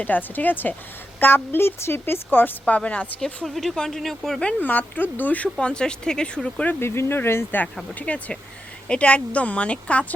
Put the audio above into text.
এটা আছে, ঠিক আছে? কাবলি থ্রি পিস কর্স পাবেন আজকে। Full video continue করবেন। মাত্র 250 থেকে শুরু করে বিভিন্ন রেঞ্জ দেখাবো, ঠিক আছে? এটা একদম মানে কাঁচা।